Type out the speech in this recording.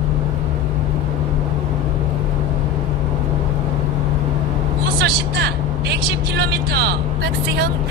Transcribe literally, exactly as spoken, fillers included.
호설 식당 백십 킬로미터. 박스형.